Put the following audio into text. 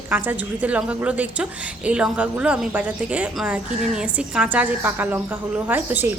কাঁচা ঝুড়িতে লঙ্কাগুলো দেখছো, এই লঙ্কাগুলো আমি বাজার থেকে কিনে নিয়ে এসেছি, কাঁচা যে পাকা লঙ্কাগুলো হয় তো সেই।